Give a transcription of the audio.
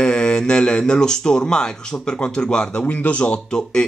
nello store Microsoft per quanto riguarda Windows 8 e